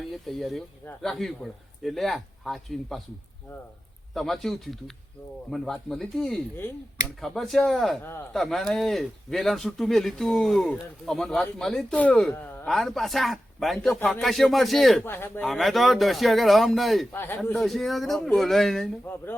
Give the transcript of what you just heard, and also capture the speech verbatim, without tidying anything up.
એ તૈયારીઓ રાખવી પડે. એટલે આ હાચવીને પાછું. હા. તમારે કેવું થયું તું? મને વાત મળી હતી. એમ? મને ખબર છે. હા. તમને વેલણ છૂટું મેલી તું, અમને વાત મળી તું. અને પાછા બાઈન તો ફાકાશે મારશે. અમે તો દસી અગર હમ નહીં, અને દસી અગર બોલાય નહીં ને. હોભળો.